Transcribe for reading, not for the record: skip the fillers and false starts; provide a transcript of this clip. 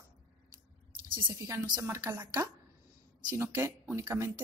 Si se fijan, no se marca la K, sino que únicamente